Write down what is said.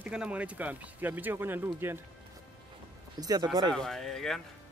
Tigana amang'ana chikambi, chikambi chigokonya ndugu genda. Echi chiatokora igo. Sawa, genda.